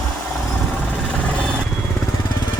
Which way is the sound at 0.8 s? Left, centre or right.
Centre.